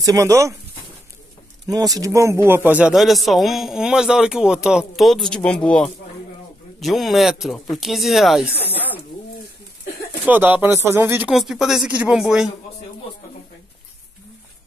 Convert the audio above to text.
Você mandou? Nossa, de bambu, rapaziada. Olha só, um mais da hora que o outro, ó. Todos de bambu, ó. De 1 metro, por 15 reais. Pô, dá pra nós fazer um vídeo com os pipas desse aqui de bambu, hein?